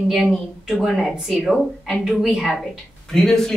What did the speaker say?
India need to go net zero, and do we have it? Previously,